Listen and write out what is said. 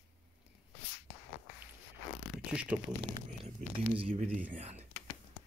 Müthiş top oynuyor böyle. Bildiğiniz gibi değil yani.